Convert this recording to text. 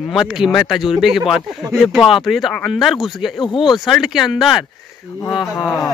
हिम्मत की मैं तजुर्बे के बाद। ये बाप रे, ये तो अंदर घुस गया। हो शर्ट के अंदर। हाँ।